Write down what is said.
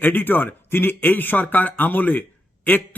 editor, তিনি এই সরকার আমলে 31